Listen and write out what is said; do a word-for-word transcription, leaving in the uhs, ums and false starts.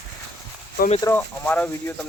તો મિત્રો, અમારો વિડીયો તમને.